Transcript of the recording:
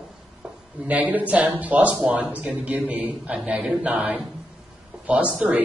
Negative 10 plus 1 is going to give me a negative 9 plus 3.